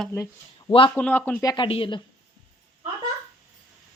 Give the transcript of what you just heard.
झालंय, वाकून वाकून पॅकाड गेलं. आता.